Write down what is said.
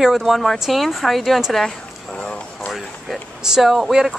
Here with Juan Martin. How are you doing today? Hello, how are you? Good. So we had a